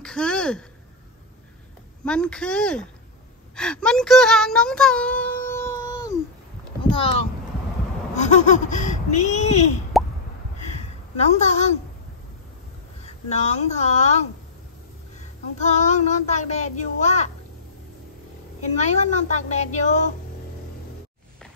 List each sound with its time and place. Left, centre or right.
0.0 s a sound: centre
2.0 s a child's voice: centre
10.7 s a sound: centre
13.0 s speech: centre
15.6 s speech: centre
18.6 s speech: centre